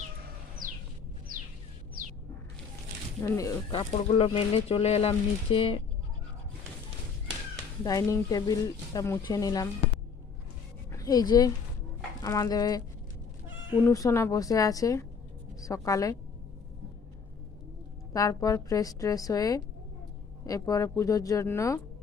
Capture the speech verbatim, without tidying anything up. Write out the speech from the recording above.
কাপড়গুলো মেলে চলে এলাম নিচে, ডাইনিং টেবিলটা মুছে নিলাম। এই যে আমাদের পুনুসোনা বসে আছে সকালে। তারপর ফ্রেশ ট্রেশ হয়ে এরপরে পুজোর জন্য।